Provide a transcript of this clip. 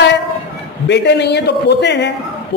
है, बेटे नहीं है तो पोते हैं।